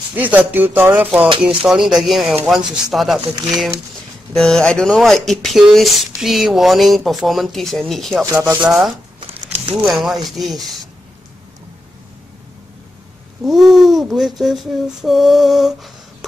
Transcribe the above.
This is the tutorial for installing the game, and once you start up the game, the I don't know what EPSP warning, performance tips and need help, blah blah blah. Ooh, and what is this? Ooh, Battlefield 4.